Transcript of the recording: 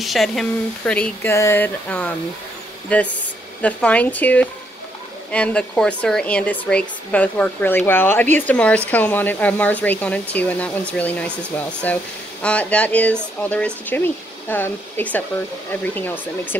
Shed him pretty good. The fine tooth and the coarser Andis rakes both work really well. I've used a Mars comb on it, a Mars rake on it too, and that one's really nice as well. So that is all there is to Jimmy, except for everything else that makes him.